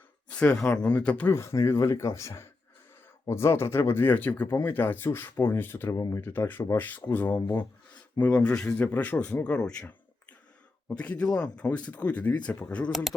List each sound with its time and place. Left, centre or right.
0.3 s speech: centre
1.3 s speech: left
5.9 s speech: left
6.2 s speech: left
10.9 s speech: centre